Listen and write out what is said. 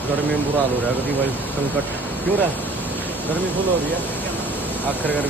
गर्मी में बुरा हाल हो रहा है कभी भाई, संकट क्यों रहा है, गर्मी फुल हो रही है आखिर गर्मी।